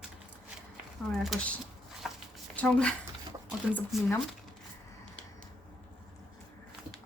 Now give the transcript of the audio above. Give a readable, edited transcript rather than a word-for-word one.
O, jakoś ciągle o tym zapominam.